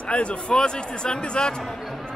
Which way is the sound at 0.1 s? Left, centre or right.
Left.